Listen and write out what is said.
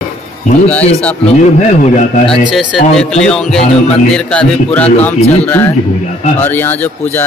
मनुष्य निर्भय हो जाता है। अच्छे से देख लिए होंगे जो मंदिर का भी पूरा काम चल रहा है और यहाँ जो पूजा।